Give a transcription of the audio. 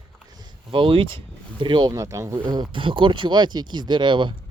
Валить бревна там, корчувати якісь дерева.